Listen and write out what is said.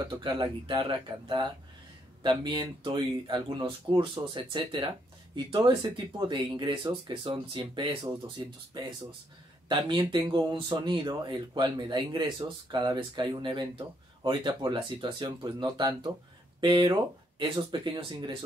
A tocar la guitarra, cantar, también doy algunos cursos, etcétera. Y todo ese tipo de ingresos que son 100 pesos, 200 pesos. También tengo un sonido, el cual me da ingresos cada vez que hay un evento. Ahorita por la situación pues no tanto, pero esos pequeños ingresos.